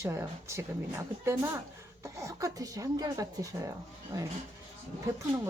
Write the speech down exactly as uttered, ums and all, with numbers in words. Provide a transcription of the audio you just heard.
지금이나 그때나 똑같으시 한결같으셔요. 예. 베푸는.